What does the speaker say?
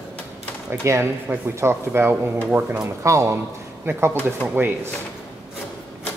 Again, like we talked about when we're working on the column, in a couple different ways.